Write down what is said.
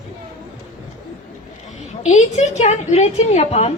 Eğitirken üretim yapan,